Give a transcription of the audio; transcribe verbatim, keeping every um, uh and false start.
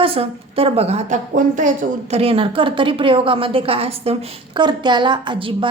कसं? तर बघा, आता कोणतं याचं उत्तर येणार? कर्तरी प्रयोगामध्ये काय असतं? कर्त्याला अजिबात.